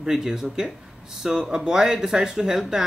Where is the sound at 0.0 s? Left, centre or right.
Centre.